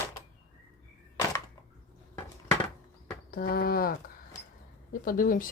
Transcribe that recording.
Так. І подивимося.